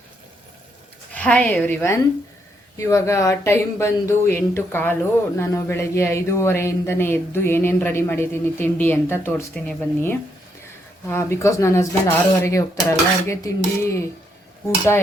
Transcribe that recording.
Hi everyone, ಇವಾಗ time ಬಂದು 8:15. ನಾನು ಬೆಳಗ್ಗೆ 5:30ಯಿಂದನೇ ಎದ್ದು ಏನೇನು ರೆಡಿ ಮಾಡಿದ್ದೀನಿ ತಿಂಡಿ ಅಂತ ತೋರಿಸ್ತೀನಿ ಬನ್ನಿ. Because ನನ್ನ ಹಸ್ಬೆಂಡ್ 6:30ಗೆ ಹೋಗ್ತಾರಲ್ಲ, ಅವ್ರಿಗೆ ತಿಂಡಿ ಊಟ.